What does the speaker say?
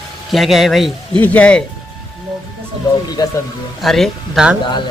क्या क्या है भाई? ये क्या है? लौकी का सब्जी। अरे दाल।